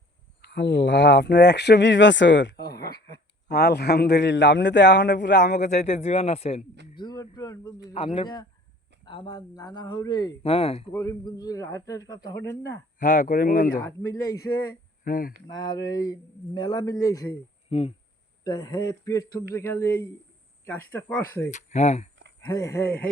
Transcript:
আল্লাহ, আপনার 120 বছর! আলহামদুলিল্লাহ। আপনি তো এখন পুরো আমাকে চাইতে জুয়ান আছেন। জুয়ান টুয়ান বন্ধু। আমার নানা হরে করিমগঞ্জের হাটের কথা শোনেন না? হ্যাঁ, করিমগঞ্জ। হাট মিলাইছে। আর এই মেলা মিলাইছে। তা হে পেট থুমতে গেলে এই কাজটা করছে। হ্যাঁ। হ্যাঁ।